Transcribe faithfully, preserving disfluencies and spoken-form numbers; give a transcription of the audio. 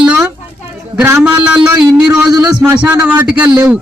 గ్రామాలలో ఇన్ని రోజులు శ్మశాన వాటికలు లేవు.